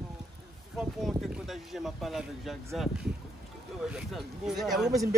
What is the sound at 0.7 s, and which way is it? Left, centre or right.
Speech, centre.